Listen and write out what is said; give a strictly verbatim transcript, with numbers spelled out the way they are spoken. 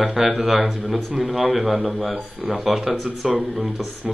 Der Kneipe sagen, sie benutzen den Raum. Wir waren damals in einer Vorstandssitzung und das